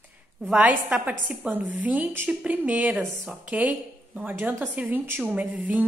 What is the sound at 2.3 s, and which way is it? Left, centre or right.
A woman's voice, centre.